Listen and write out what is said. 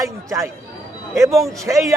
আইন চাই এবং সেই।